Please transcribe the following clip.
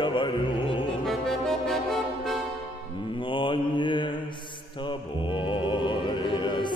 Говорю, но не с тобой.